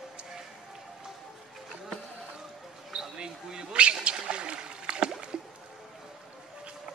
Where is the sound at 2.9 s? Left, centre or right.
Centre.